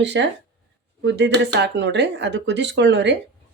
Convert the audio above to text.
ನಿಮಿಷ ಕುದ್ದಿದ್ರೆ ಸಾಕು ನೋಡ್ರಿ. ಅದು ಕುದಿಸ್ಕೊಳ್ಳೋರಿ.